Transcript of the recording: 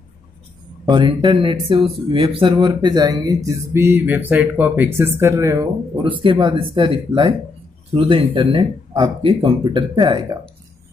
और इंटरनेट से उस वेब सर्वर पे जाएंगे जिस भी वेबसाइट को आप एक्सेस कर रहे हो, और उसके बाद इसका reply through the internet आपके कंप्यूटर पे आएगा।